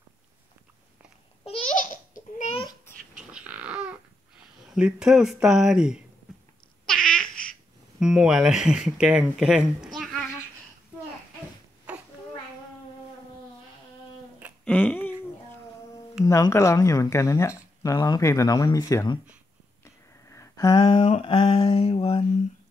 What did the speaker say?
Little Star ดิ มัวเลย แกล้งแกล้ง เอ๊ะ น้องก็ร้องอยู่เหมือนกันนะเนี่ย น้องร้องเพลงแต่น้องไม่มีเสียง How I want.